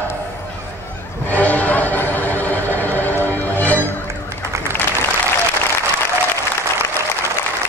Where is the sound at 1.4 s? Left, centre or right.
Centre.